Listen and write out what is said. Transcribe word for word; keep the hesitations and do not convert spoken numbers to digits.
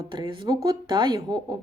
Тризвуку та його.